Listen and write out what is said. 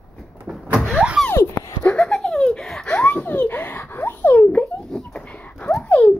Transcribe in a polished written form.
Hi! Hi! Hi! Hi, babe! Hi!